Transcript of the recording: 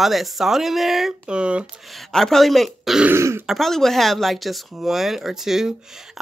All that salt in there, I probably would have like just one or two.